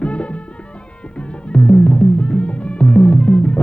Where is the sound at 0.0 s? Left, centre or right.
Left.